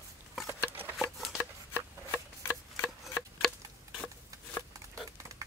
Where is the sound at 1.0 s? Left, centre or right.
Centre.